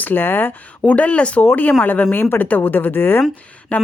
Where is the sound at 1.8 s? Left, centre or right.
Left.